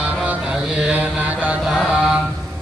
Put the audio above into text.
Dvārattayena kataṃ